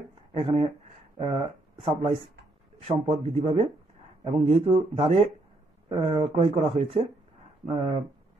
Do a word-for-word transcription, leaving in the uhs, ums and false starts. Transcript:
এখানে সাপ্লাই সম্পদ বৃদ্ধি পাবে এবং যেহেতু ধারে ক্রয় করা হয়েছে।